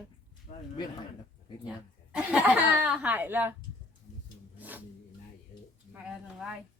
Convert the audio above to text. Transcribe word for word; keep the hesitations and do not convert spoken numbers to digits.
เวียดหายแล้วเฮ็ดหยัง หายแล้ว หายแล้วทางไร